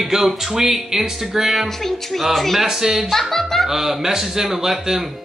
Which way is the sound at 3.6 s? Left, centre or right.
Centre.